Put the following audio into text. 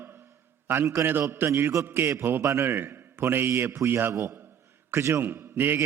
안건에도 없던 7개의 법안을 본회의에 부의하고 그중 4개